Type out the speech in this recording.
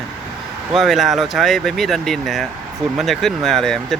ว่าเวลาเราใช้ใบมีดดันดินเนี่ยฮะฝุ่นมันจะขึ้นมาเลยมันจะ